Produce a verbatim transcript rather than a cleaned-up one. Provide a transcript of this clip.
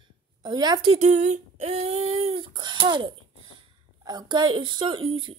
All you have to do is cut it. Okay, it's so easy.